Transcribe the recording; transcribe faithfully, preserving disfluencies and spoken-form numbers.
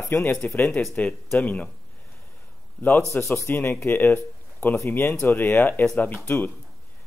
Diferentes del término. Lao Tzu sostiene que el conocimiento real es la virtud.